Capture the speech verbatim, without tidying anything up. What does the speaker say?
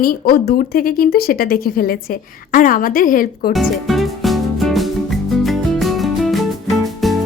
ও দূর থেকে কিন্তু সেটা দেখে ফেলেছে আর আমাদের হেল্প করছে।